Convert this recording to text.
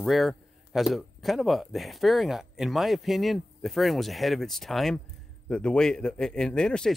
Rear has a kind of a, the fairing, in my opinion, the fairing was ahead of its time. The way, in the Interstate